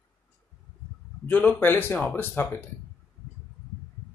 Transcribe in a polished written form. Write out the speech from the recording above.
जो लोग पहले से वहाँ पर स्थापित हैं।